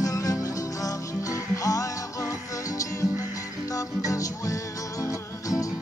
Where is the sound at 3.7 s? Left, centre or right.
Left.